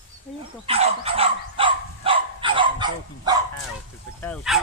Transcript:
Are you talking to the cow? Yes, I'm talking to the cow because the cow's here.